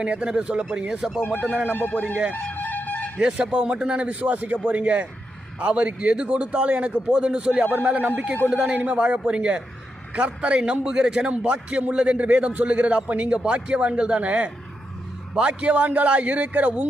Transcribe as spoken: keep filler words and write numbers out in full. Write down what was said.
எத்தனை பேர் சொல்ல போறீங்க? ஏசப்பாவை மட்டும்தானே நம்ப போறீங்க? ஏசப்பாவை மட்டும்தானே விசுவாசிக்க போறீங்க? அவருக்கு எது கொடுத்தாலும் எனக்கு போதும்னு சொல்லி அவர் மேலே நம்பிக்கை கொண்டு தானே இனிமேல் வாழ போறீங்க? கர்த்தரை நம்புகிற ஜனம் பாக்கியம் உள்ளது என்று வேதம் சொல்லுகிறது. அப்ப நீங்க பாக்கியவான்கள் தானே? பாக்கியவான்களாய் இருக்கிற.